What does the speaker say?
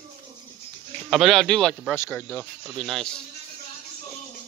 But I do like the brush guard though. That'll be nice.